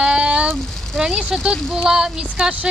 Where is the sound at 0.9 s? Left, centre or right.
Centre.